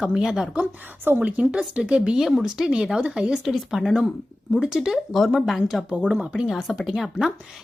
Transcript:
கம்மியாக தான் இருக்கும். ஸோ உங்களுக்கு இன்ட்ரெஸ்ட் இருக்குது, பிஏ முடிச்சுட்டு நீ ஏதாவது ஹையர் ஸ்டடீஸ் பண்ணணும், முடிச்சுட்டு government bank job போகணும் அப்படிங்க ஆசைப்பட்டீங்க அப்படின்னா.